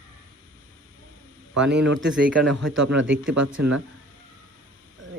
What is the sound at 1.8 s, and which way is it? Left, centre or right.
Speech, right.